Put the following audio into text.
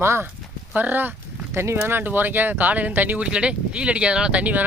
வர்றா தண்ணி வேணான்ட்டு போகிறீங்க. காலையிலேருந்து தண்ணி குடிக்கலடே, வெயில் அடிக்காதனால தண்ணி வேணாம்.